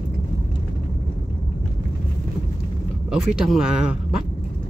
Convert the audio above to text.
Ở phía trong là bắp.